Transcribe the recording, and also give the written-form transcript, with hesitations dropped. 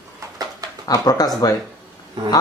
આ પ્રકાશભાઈ.